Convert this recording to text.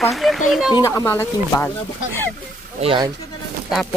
Pinakamalaking bag. Ayan. Tapos,